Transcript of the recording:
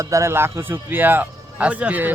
দ্বারা লাখো শুক্রিয়া। আজকে।